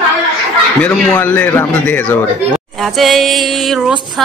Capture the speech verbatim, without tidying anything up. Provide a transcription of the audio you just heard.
मेरो मोबाइलले राम्रो देखेछ बरु। यहाँ चाहिँ रोज छ।